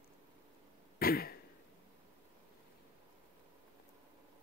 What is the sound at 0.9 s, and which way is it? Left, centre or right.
Throat clearing, left.